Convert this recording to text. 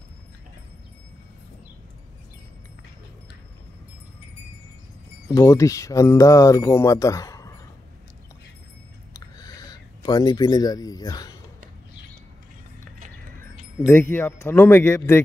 बहुत ही शानदार गौ माता पानी पीने जा रही है क्या। देखिए आप थनों में गैप।